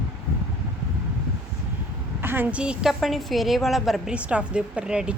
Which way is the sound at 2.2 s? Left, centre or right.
Right.